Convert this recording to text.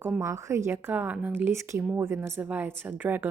Комахи, яка на англійській мові називається Dragon.